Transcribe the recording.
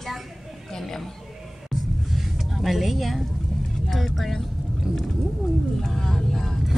Ya, mi amor. Maleya.